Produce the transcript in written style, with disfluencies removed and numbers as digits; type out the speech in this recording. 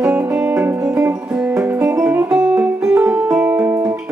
(no speech)